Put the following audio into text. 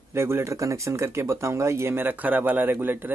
Regulator connection करके बताऊंगा। ये मेरा खराब वाला रेगुलेटर।